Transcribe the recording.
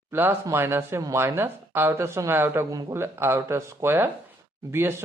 Plus মাইনাসে minus, আয়োটার সঙ্গে iota গুণ করলে iota square, B এর।